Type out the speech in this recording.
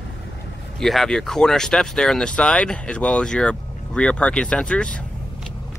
You have your corner steps there on the side, as well as your rear parking sensors.